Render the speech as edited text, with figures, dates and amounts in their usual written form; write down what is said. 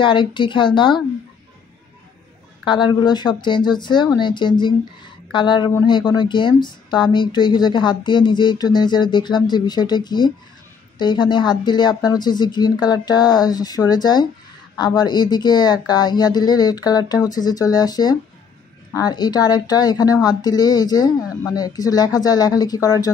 আরেকটি খেলনা, কালারগুলো সব চেঞ্জ হচ্ছে, মানে চেঞ্জিং কালার মনে হয় কোনো গেমস। তো আমি একটু এই সুযোগে হাত দিয়ে নিজে একটু নেড়ে চেড়ে দেখলাম যে বিষয়টা কি। তো এখানে হাত দিলে আপনার হচ্ছে যে গ্রিন কালারটা সরে যায়, আবার এদিকে ইয়া দিলে রেড কালারটা হচ্ছে যে চলে আসে। আর এটা আরেকটা, এখানেও হাত দিলে এই যে মানে কিছু লেখা যায়, লেখালেখি করার জন্য।